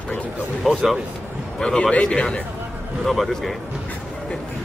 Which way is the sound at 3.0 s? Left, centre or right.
Centre.